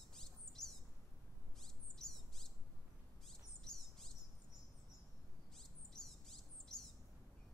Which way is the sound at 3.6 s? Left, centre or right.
Centre.